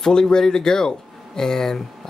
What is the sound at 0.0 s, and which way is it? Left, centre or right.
Speech, left.